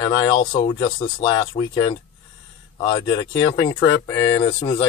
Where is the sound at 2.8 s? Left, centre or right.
Centre.